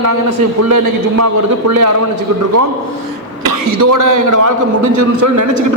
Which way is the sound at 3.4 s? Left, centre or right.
Right.